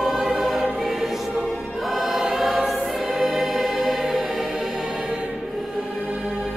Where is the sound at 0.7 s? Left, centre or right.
Centre.